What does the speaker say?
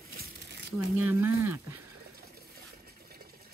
สวยงามมาก